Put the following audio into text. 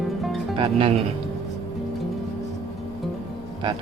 81